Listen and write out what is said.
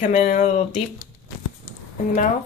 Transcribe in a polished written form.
Come in a little deep in the mouth.